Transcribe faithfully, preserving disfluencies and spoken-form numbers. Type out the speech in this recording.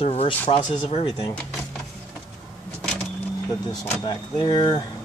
The reverse process of everything. Put this one back there.